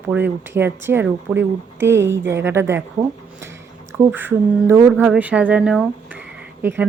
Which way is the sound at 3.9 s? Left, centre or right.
Centre.